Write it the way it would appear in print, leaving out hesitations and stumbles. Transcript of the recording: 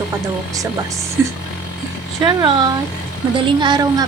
Pa daw ako sa bus. Charot! Madaling araw nga.